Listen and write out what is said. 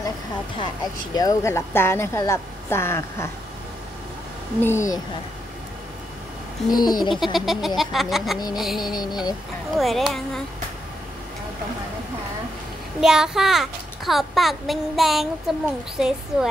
นะคะทาอายแชโดว์ค่ะหลับตานะคะหลับตาค่ะ นี่ค่ะ นี่เลยค่ะ นี่เลยค่ะ นี่ค่ะ นี่นี่นี่นี่นี่ค่ะ สวยได้ยังคะ เอาต่อมานะคะ เดี๋ยวค่ะ ขอปากแดงๆ จมูกสวยๆ